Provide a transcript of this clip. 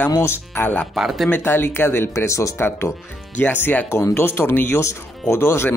A la parte metálica del presostato, ya sea con dos tornillos o dos